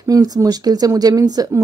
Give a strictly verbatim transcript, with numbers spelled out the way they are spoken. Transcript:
Means मुश्किल से मुझे मीन्स।